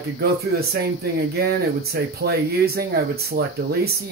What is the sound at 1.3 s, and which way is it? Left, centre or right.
Speech, right.